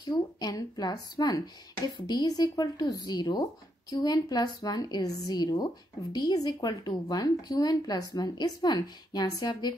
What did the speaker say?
Qn plus 1. If d is equal to 0, Qn plus 1 is 0. If d is equal to 1, Qn plus 1 is 1. यहाँ से आप देखो।